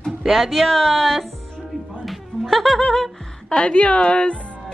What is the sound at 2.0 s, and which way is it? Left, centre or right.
Music, centre.